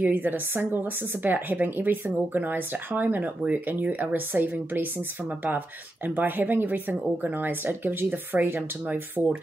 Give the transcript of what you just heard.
You that are single, this is about having everything organized at home and at work, and you are receiving blessings from above. And by having everything organized, it gives you the freedom to move forward.